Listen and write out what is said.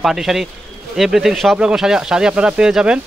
পাটি শাড়ি, এভরিথিং সব রকম শাড়ি আপনারা পেয়ে যাবেন।